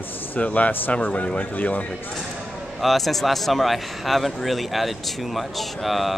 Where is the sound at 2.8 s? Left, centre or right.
Centre.